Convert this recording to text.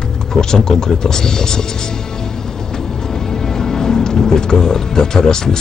Կփորձեմ կոնկրետացնել ասածս։ Դու պետք է դադարացնես։